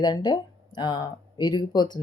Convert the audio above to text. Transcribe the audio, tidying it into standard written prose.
లేదంటే విరిగిపోతుంది.